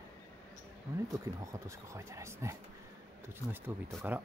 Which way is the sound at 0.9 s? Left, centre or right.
Centre.